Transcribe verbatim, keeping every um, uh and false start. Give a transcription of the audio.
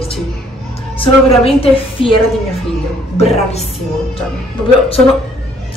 Sono veramente fiera di mio figlio, bravissimo, cioè proprio sono.